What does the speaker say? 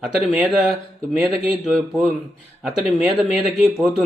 అతడి మీద మీదకి పోతుంది.